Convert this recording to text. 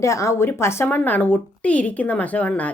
ആ ഒരു പശമണ്ണാണ്, ഒട്ടിയിരിക്കുന്ന പശമണ്ണാണ്.